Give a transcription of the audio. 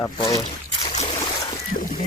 Tapos.